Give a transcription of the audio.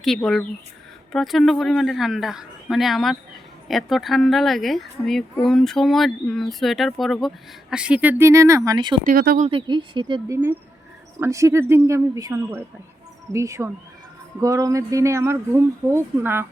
কি বলবো, প্রচণ্ড পরিমাণে ঠান্ডা। মানে আমার এত ঠান্ডা লাগে, আমি কোন সময় সোয়েটার পরবো। আর শীতের দিনে না, মানে সত্যি কথা বলতে কি, শীতের দিনে মানে শীতের দিনকে আমি ভীষণ ভয় পাই, ভীষণ। গরমের দিনে আমার ঘুম হোক না।